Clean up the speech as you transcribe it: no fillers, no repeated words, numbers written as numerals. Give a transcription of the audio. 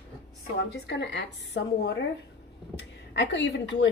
So I'm just gonna add some water. I could even do it.